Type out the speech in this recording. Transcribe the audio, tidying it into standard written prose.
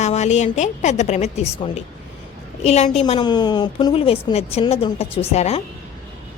కావాలి అంటే పెద్ద ప్రమిద తీసుకోండి. ఇలాంటి మనము పునుగులు వేసుకునే చిన్నది ఉంటుంది చూసారా?